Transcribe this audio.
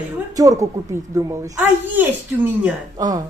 Терку купить думал еще. А есть у меня. А.